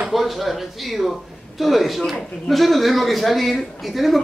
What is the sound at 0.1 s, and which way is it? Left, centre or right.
A man's voice, centre.